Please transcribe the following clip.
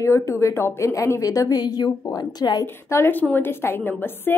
Your two-way top in any way the way you want, right? Now let's move on to styling number 6.